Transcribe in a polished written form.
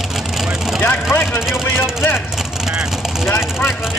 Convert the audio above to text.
Jack Franklin, you'll be up next. Jack Franklin.